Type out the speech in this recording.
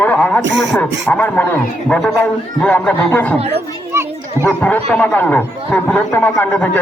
বড় আঘাত দিয়েছে আমার মনে। গতকাল যে আমরা দেখেছি যে তিলোত্তমা কাণ্ড, সেই তিলোত্তমা কাণ্ড থেকে।